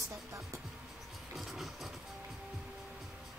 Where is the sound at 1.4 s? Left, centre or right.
Centre.